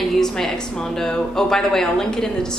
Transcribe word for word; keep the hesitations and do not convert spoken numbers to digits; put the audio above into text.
I use my XMONDO. Oh, by the way, I'll link it in the description.